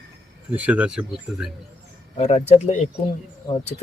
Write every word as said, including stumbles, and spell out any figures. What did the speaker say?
आणि शेजारच्या बूथला जाईन. राज्यातलं एकूण अ, चित्र.